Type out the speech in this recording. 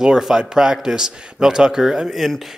Glorified practice. Mel Tucker, and